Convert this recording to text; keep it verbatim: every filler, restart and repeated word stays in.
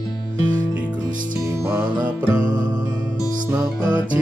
И грустим о напрасно.